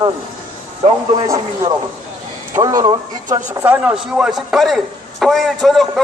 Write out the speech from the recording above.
명동의 시민 여러분, 결론은 2014년 10월 18일 토요일 저녁.